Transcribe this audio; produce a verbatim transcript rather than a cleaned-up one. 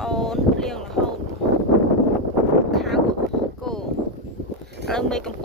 អូនភ្លៀងរហូតខៅគោឥឡូវមេឃកំ